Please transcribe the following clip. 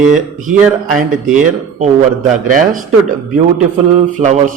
Here and there over the grass stood beautiful flowers.